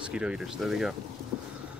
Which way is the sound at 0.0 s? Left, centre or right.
Centre.